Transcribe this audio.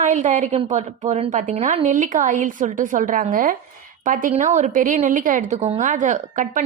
Oil தயாரிக்க போகிறேன்னு பார்த்தீங்கன்னா நெல்லிக்காய் ஆயில் சொல்லிட்டு சொல்கிறாங்க. பார்த்தீங்கன்னா ஒரு பெரிய நெல்லிக்காய் எடுத்துக்கோங்க. அதை கட் பண்ணி.